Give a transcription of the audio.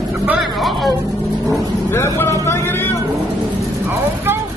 The baby, uh-oh. Is that what I think it is? I don't know.